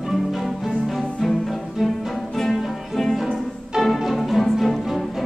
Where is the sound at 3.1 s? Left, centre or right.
Centre.